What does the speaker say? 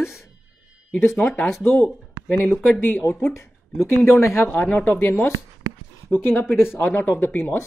It is not as though when I look at the output, looking down I have R naught of the NMOS, looking up it is R naught of the PMOS.